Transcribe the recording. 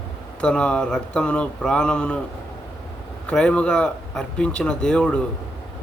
తన రక్తమును ప్రాణమును క్రయముగా అర్పించిన దేవుడు.